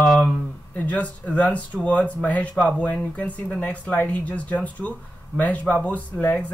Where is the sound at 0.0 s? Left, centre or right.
Centre.